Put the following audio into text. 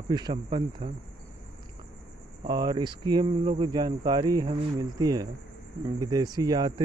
काफ़ी संपन्न था और इसकी हम लोग को जानकारी हमें मिलती है विदेशी यात्री।